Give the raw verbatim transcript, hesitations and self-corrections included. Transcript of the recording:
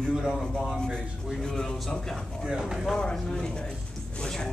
Do it on a bond basis. We do it on some kind of bond. Yeah. Borrowing money basis. Unless you